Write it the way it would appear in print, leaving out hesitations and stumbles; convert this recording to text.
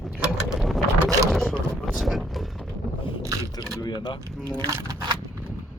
Що робиться? Вітер дує, да? Ну.